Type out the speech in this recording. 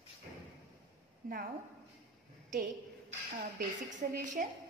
Now take a basic solution.